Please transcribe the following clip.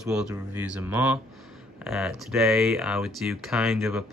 World of Reviews and More. Today I would do kind of a